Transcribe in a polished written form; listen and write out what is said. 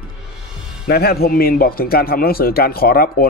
นายแพทย์พรหมินทร์บอกถึงการทำหนังสือการขอรับโอน